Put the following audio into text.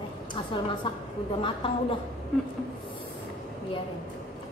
Asal masak udah matang udah. Biarin.